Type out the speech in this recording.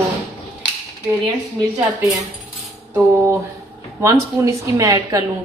Variants मिल जाते हैं। तो 1 स्पून इसकी मैं ऐड कर लूँगी।